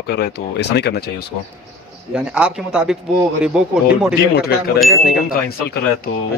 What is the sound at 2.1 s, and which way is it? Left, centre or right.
Speech, centre.